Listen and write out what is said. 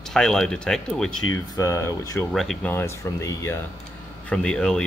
Tayloe detector, which you'll recognise from the earlier